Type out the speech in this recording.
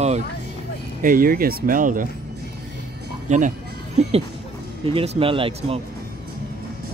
Oh, hey, you can smell though. Yana. You're gonna smell like smoke.